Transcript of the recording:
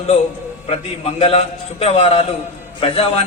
ప్రతి మంగళ శుక్రవారాలు ప్రజావాణి.